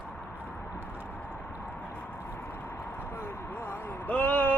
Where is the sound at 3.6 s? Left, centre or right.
Left.